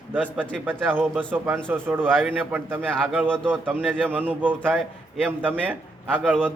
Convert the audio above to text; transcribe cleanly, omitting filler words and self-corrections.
10, 25, 50, 100, 200, 500 છોડ વાવીને પણ તમે આગળ વધો. તમને જેમ અનુભવ થાય એમ તમે આગળ વધો.